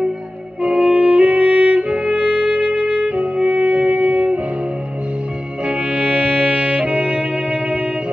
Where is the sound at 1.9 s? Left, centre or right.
Right.